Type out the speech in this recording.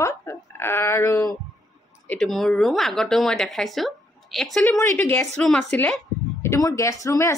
আৰু এইটো মোৰ ৰুম, আগতেও মই দেখাইছোঁ। একচুৱেলি মোৰ এইটো গেষ্ট ৰুম আছিলে, এইটো মোৰ গেষ্ট ৰুমে।